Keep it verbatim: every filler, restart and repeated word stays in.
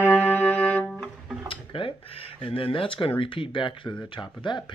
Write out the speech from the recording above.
Okay, and then that's going to repeat back to the top of that page.